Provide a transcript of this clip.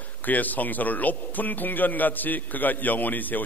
그의 성소를 높은 궁전같이 그가 영원히 세우셨.